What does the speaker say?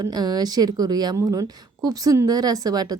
Share करूया म्हणून. खूप सुंदर असं वाटत.